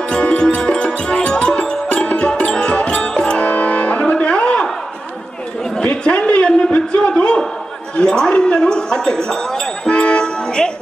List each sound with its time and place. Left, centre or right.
0.1 s music: centre
5.9 s a sound: left
7.9 s speech: centre